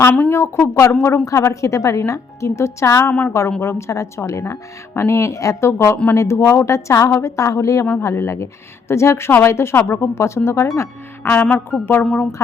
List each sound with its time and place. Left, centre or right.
0.3 s speech: left
0.9 s speech: left
1.2 s a woman's voice: left
3.1 s a woman's voice: left
3.6 s a woman's voice: left
12.0 s speech: centre